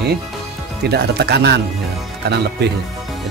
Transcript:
Tidak ada tekanan, ya, tekanan lebih.